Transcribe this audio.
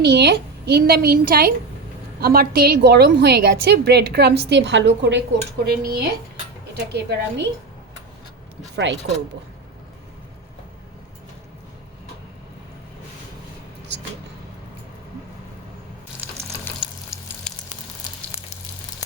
নিয়ে in the mean time আমার তেল গরম হয়ে গেছে, ব্রেড ক্রামস দিয়ে ভালো করে কোট করে নিয়ে এটাকে এবার আমি ফ্রাই করব।